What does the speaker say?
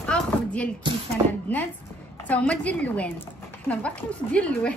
آخر ديال الكيسان البنات، حتى هما ديال اللوان، حنا باقيين في ديال اللوان.